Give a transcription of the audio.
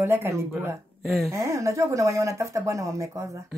Oleka ni poa. Unajua kuna wenye wanatafuta bwana wamekosa.